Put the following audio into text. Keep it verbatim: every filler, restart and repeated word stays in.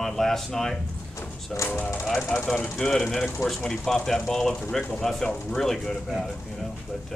Last night. So uh, I, I thought it was good. And then, of course, when he popped that ball up to Rickles, I felt really good about it, you know. But. Uh,